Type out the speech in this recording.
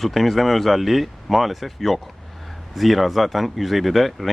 Su temizleme özelliği maalesef yok. Zira zaten yüzeyde de